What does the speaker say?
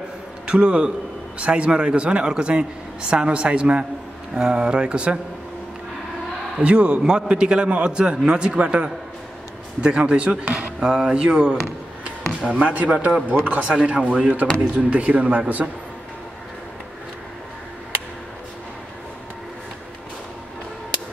ठुलो साइजमा रहेको छ भने अर्को चाहिँ सानो साइजमा रहेको छ। यो मतपेटिकालाई म अझ नजिकबाट देखाउँदैछु। यो माथिबाट भोट खसाल्ने ठाउँ हो, यो तपाईँले जुन देखिरहनु भएको छ।